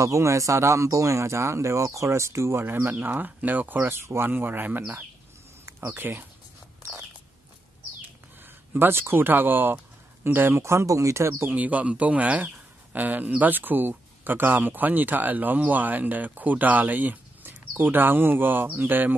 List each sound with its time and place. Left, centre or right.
0.0 s speech: right
3.8 s speech: right
8.7 s speech: right
11.5 s speech: centre